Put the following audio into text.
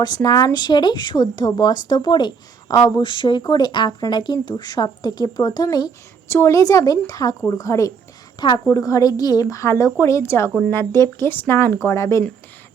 স্নান সেরে শুদ্ধ বস্ত্র পরে অবশ্যই করে আপনারা কিন্তু সবথেকে প্রথমেই চলে যাবেন ঠাকুর ঘরে। ঠাকুর ঘরে গিয়ে ভালো করে জগন্নাথ দেবকে স্নান করাবেন।